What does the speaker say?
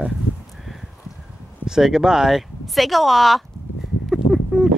Say goodbye. Say goodbye.